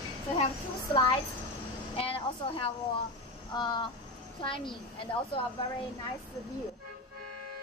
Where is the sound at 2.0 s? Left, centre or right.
Left.